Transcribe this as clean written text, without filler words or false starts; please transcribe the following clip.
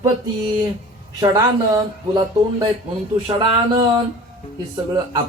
पती. षडानन, तुला तोंड आहेत म्हणून तू षडानन. हे सगळं.